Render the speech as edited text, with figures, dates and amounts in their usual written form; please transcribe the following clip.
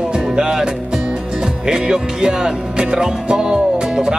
dare e gli occhiali che tra un po' dovrà.